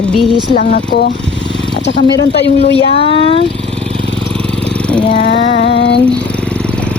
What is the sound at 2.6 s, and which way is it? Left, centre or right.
Speech, left.